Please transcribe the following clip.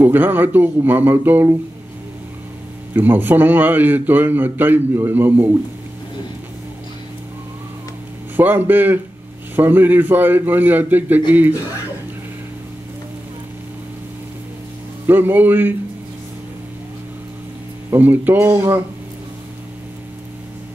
Kuo ke hanga ʻo tuku maʻamautolu, ke mau fononga ai he toenga taimi ʻo ʻemau moʻui. Fakaʻamu pē, fāmili faʻē ko eni ʻa Tekiteki, ko e moʻui, pea mo e tōʻonga,